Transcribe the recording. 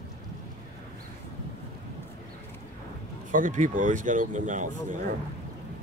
Fucking people always gotta open their mouth, you know?